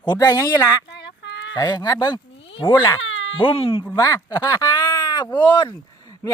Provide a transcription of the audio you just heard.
ขุดได้ยังอีละ ได้แล้วค่ะ ใส่งัดเบิ้ง นี่ พูดล่ะบุ้มพุ่นมา วน